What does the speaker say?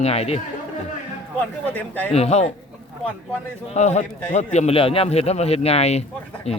ง่ายดิ ก่อนคือบ่เต็มใจ เออเฮา ก่อนได้สูง เฮาเตรียมมาแล้วยามเฮ็ดให้มันเฮ็ดง่าย